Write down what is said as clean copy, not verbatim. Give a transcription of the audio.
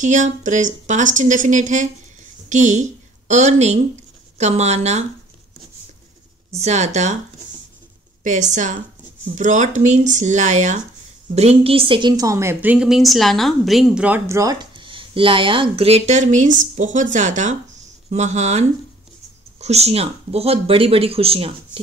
किया, past indefinite है कि अर्निंग कमाना, ज़्यादा पैसा, ब्रॉट मीन्स लाया, ब्रिंग की सेकंड फॉर्म है, ब्रिंग मीन्स लाना, bring brought brought लाया, ग्रेटर मीन्स बहुत ज़्यादा, महान खुशियाँ, बहुत बड़ी बड़ी खुशियाँ।